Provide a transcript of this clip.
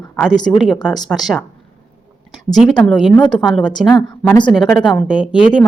అది శివుడి యొక్క స్పర్శ. జీవితంలో ఎన్నో తుఫాన్లు వచ్చినా మనసు నిలకడగా ఉంటే ఏది.